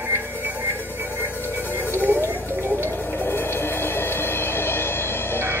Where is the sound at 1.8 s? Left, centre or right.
Left.